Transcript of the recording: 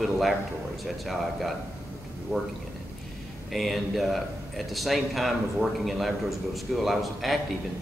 Laboratories. That's how I got working in it. And at the same time of working in laboratories and go to school, I was active in